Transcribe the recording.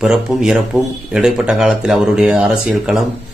பிறப்பும் இறப்பும் இடைப்பட்ட காலத்தில் அவருடைய அரசியல் களம்.